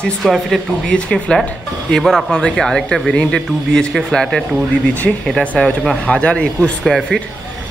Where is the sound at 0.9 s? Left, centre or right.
Centre.